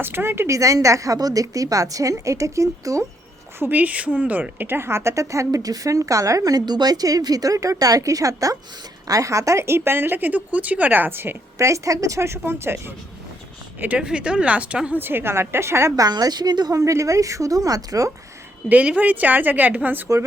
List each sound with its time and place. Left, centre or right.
0.0 s a woman's voice: right
0.5 s a woman's voice: right
3.6 s a woman's voice: right
11.5 s a woman's voice: right
13.7 s speech: right
14.9 s a woman's voice: right
16.0 s a woman's voice: right
16.7 s a woman's voice: right
18.7 s a woman's voice: right